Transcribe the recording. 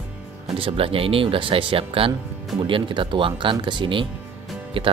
Nah, di sebelahnya ini udah saya siapkan, kemudian kita tuangkan ke sini. Kita